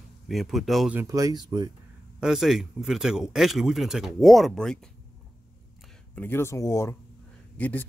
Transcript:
Then put those in place. But like I say, we finna take a water break. Finna get us some water. Get this.